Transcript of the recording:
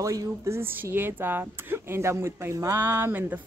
How are you? This is Chiedza, and I'm with my mom and the